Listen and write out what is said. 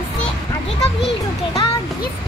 इससे आगे का व्हील रुकेगा और ये।